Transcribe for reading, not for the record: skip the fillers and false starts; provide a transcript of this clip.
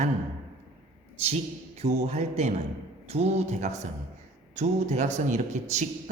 단 직교할 때만 두 대각선이 이렇게.